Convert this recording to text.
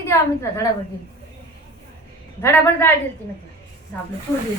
द्यावा मित्र, धडाभर दिली, धडाभर डाळ दिली ती मित्र, आपलं तूर दिली.